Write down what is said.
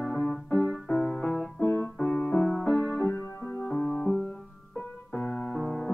(no speech)